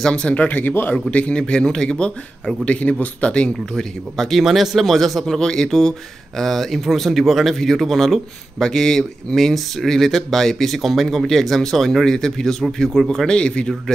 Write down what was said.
Exam centre থাকিব আৰু গোটেইখিনি ভেনু থাকিব আৰু গোটেইখিনি বস্তু তাতে ইনক্লুড হৈ থাকিব। বাকী ইমানেই আছিলে, মই জাষ্ট আপোনালোকক এইটো ইনফৰ্মেশ্যন দিবৰ কাৰণে ভিডিঅ'টো বনালোঁ। বাকী মেইনছ ৰিলেটেড বা APSC combine committee এক্সামছৰ অন্য ৰিলেটেড ভিডিঅ'জবোৰ ভিউ কৰিবৰ কাৰণে এই ভিডিঅ'টো।